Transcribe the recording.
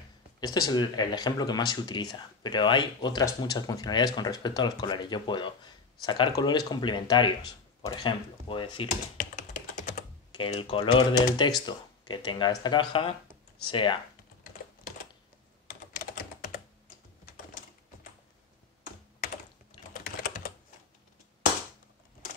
Este es el ejemplo que más se utiliza, pero hay otras muchas funcionalidades con respecto a los colores. Yo puedo sacar colores complementarios. Por ejemplo, puedo decirle que el color del texto que tenga esta caja sea